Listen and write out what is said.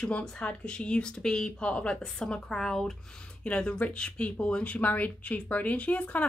She once had, because she used to be part of like the summer crowd, you know, the rich people, and she married Chief Brody, and she is kind of